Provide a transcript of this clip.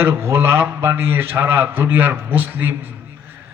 গোলাম বানিয়ে সারা দুনিয়ার মুসলিম।